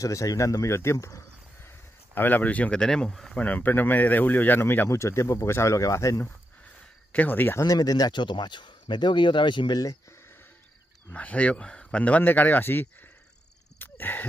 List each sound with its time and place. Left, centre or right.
0.0 s speech: left
2.1 s speech: left
2.8 s speech: centre
3.3 s speech: left
4.9 s speech: left
7.1 s speech: left
7.7 s speech: left
11.1 s speech: centre
13.7 s a sound: left